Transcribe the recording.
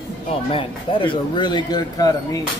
Oh man, that is a really good cut of meat.